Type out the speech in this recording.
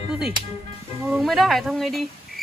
ดูสิ เอาลงไม่ได้ทำไงดี